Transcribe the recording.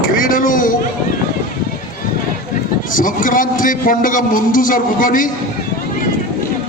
క్రీడలు సంక్రాంతి పండుగ ముందు జరుపుకొని.